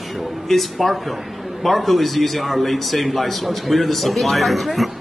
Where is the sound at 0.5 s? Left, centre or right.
Centre.